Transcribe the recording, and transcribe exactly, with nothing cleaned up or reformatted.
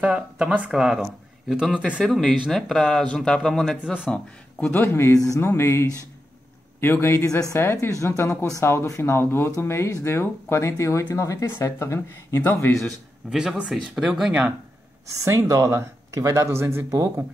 Tá, tá mais claro, ó. Eu tô no terceiro mês, né, pra juntar pra monetização. Com dois meses, no mês, eu ganhei dezessete, juntando com o saldo final do outro mês, deu quarenta e oito e noventa e sete, tá vendo? Então veja, veja vocês, pra eu ganhar cem dólares, que vai dar duzentos e pouco,